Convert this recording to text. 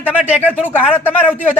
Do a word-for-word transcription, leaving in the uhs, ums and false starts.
તમે ટ્રેક્ટર થોડું કહારો તમારે આવતી હોય.